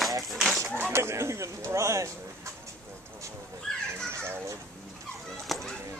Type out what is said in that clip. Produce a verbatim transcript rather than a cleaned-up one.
Couldn't even run. When it's all over, you.